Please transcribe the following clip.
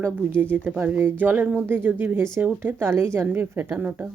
বুঝে যেতে পারবে। জলের মধ্যে যদি ভেসে ওঠে তাহলেই জানবে ফেটানোটা।